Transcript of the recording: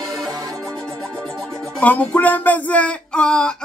Omukulembeze.